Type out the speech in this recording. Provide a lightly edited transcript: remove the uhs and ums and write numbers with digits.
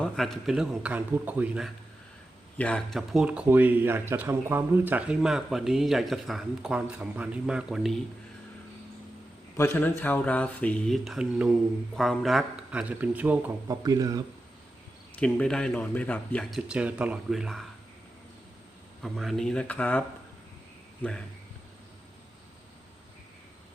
อาจจะเป็นเรื่องของการพูดคุยนะ อยากจะพูดคุย อยากจะทำความรู้จักให้มากกว่านี้ อยากจะสานความสัมพันธ์ให้มากกว่านี้ เพราะฉะนั้นชาวราศีธนูความรักอาจจะเป็นช่วงของ Puppy Love กินไม่ได้นอนไม่หลับ อยากจะเจอตลอดเวลา ประมาณนี้นะครับนะ